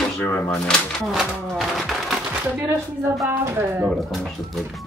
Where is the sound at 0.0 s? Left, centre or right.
Centre.